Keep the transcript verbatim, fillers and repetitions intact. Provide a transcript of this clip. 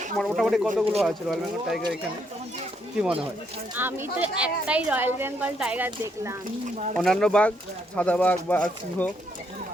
মোটামুটি কতগুলো আছে রয়্যাল বেঙ্গল টাইগার এখানে, কি মনে হয়? আমি তো একটাই রয়্যাল বেঙ্গল টাইগার দেখলাম। অন্যান্য বাঘ, সাদা বাঘ বা সিংহ?